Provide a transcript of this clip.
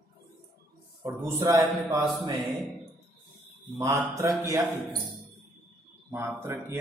और दूसरा है अपने पास में मात्रक या इकाई, मात्रक।